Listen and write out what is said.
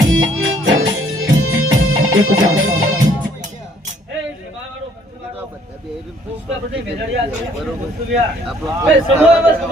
એ સભાવાળો, પંચવાળો, બધી મેલડિયા, એ સમૂહ.